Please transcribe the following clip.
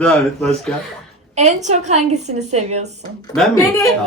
Devam et, başka. En çok hangisini seviyorsun? Ben mi? Beni.